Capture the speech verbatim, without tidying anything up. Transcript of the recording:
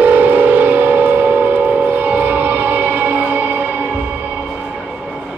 (no speech)